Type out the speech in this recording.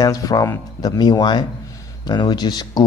From the MIUI, and which is cool.